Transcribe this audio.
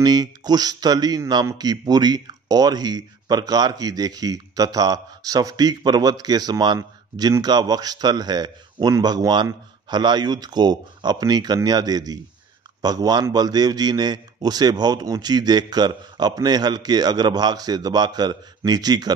अपनी कुशस्थली नाम की पुरी और ही प्रकार की देखी तथा स्फटिक पर्वत के समान जिनका वक्षस्थल है उन भगवान हलायुध को अपनी कन्या दे दी। भगवान बलदेव जी ने उसे बहुत ऊंची देखकर अपने हल के अग्रभाग से दबाकर नीची कर।